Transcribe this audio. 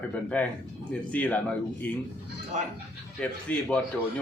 เพชรบ้านแพง FC หลาน้อยอุ๋งอิ๋ง FC บอสโจ